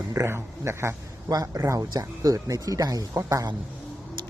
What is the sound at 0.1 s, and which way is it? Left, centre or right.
Speech, right.